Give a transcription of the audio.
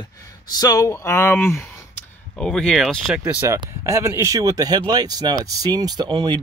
So, over here, let's check this out. I have an issue with the headlights. Now, it seems to only